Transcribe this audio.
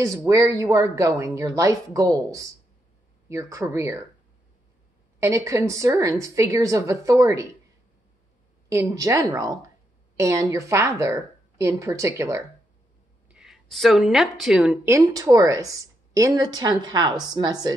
Is where you are going, your life goals, your career. And it concerns figures of authority in general and your father in particular. So Neptune in Taurus in the 10th house message.